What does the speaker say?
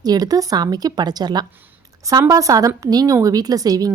எடுத்து சாமிக்கு படைச்சிடலாம். சம்பா சாதம் நீங்கள் உங்கள் வீட்டில் செய்வீங்க.